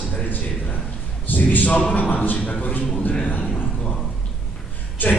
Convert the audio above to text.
Eccetera, eccetera, si risolvono quando si fa corrispondere l'anima al corpo. Cioè